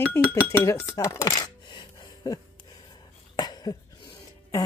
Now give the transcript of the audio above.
Making potato salad.